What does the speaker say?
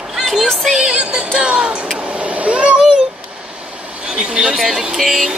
Can you see in the dark? No! You can look at the king.